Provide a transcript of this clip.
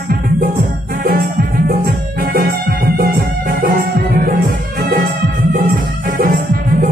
(no speech)